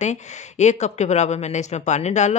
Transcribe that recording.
हैं। 1 कप के बराबर मैंने इसमें पानी डाला।